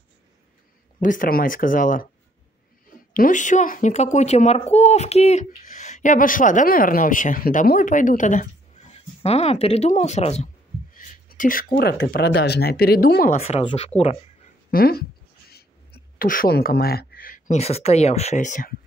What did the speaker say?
Быстро мать сказала. Ну все, никакой тебе морковки. Я пошла, да, наверное, вообще? Домой пойду тогда. А, передумал сразу? Ты шкура ты продажная. Передумала сразу, шкура? М? Тушенка моя несостоявшаяся.